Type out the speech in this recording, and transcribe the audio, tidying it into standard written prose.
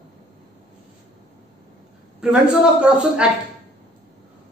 Prevention of Corruption Act.